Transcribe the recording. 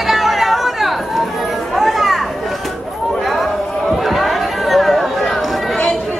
Oder, oder? Oder?